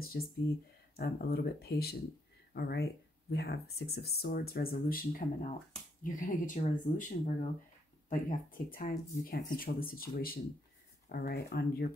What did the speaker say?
Just be a little bit patient. All right. We have Six of Swords, resolution coming out. You're going to get your resolution, Virgo, but you have to take time. You can't control the situation. All right. On your